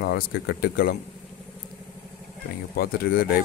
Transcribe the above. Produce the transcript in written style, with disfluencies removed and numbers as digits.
RSK கட்டுக்களம். இப்போ நீங்கள் பார்த்துட்டு இருக்கிறது.